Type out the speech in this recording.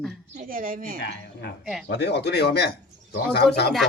ให้จะได้แม่ ได้ครับ วันนี้ออกตัวนี้วะแม่ 2332